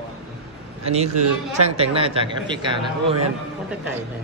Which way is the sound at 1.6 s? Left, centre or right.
Centre.